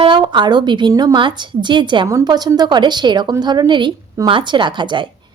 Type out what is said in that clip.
এছাড়াও আরও বিভিন্ন মাছ, যে যেমন পছন্দ করে সেই রকম ধরনেরই মাছ রাখা যায়।